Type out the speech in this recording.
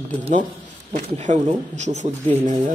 D هنا. Donc نحاولوا نشوفوا D هنايا.